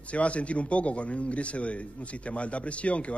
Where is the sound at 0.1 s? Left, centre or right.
Left.